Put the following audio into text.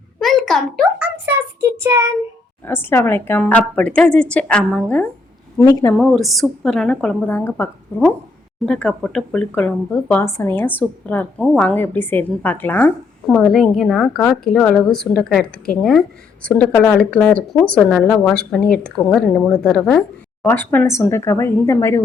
Welcome to Amsa's Kitchen. அஸ்ஸலாமு அலைக்கும். அப்படித்தான் இருந்துச்சு. ஆமாங்க, இன்றைக்கி நம்ம ஒரு சூப்பரான குழம்பு தாங்க பார்க்க போகிறோம். சுண்டைக்காய் போட்டு புளிக்குழம்பு வாசனையாக சூப்பராக இருக்கும். வாங்க எப்படி செய்யுதுன்னு பார்க்கலாம். முதல்ல இங்கே நான் 1/4 கிலோ அளவு சுண்டைக்காய் எடுத்துக்கோங்க. சுண்டைக்காயில் அழுக்கெலாம் இருக்கும். ஸோ நல்லா வாஷ் பண்ணி எடுத்துக்கோங்க. 2-3 தடவை வாஷ் பண்ண சுண்டைக்காவை இந்த மாதிரி.